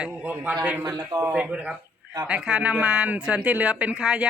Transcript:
ของพันเพลง มันแล้วก็ เพลงด้วยนะครับ และค่าน้ำมันส่วนที่เหลือเป็นค่าหญ้า